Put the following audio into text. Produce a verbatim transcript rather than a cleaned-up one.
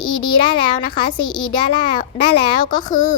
D ได้แล้วนะคะ C E ได้แล้วได้แล้วก็คือ